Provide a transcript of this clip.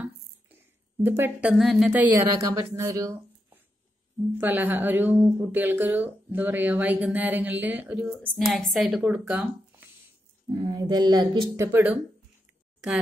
ഇത് പെട്ടെന്ന് തന്നെ തയ്യാറാക്കാൻ പറ്റുന്ന ഒരു കുട്ടികൾക്കൊരു എന്താ പറയുക, വൈകുന്നേരങ്ങളിൽ ഒരു സ്നാക്സ് ആയിട്ട് കൊടുക്കാം. ഇതെല്ലാവർക്കും ഇഷ്ടപ്പെടും.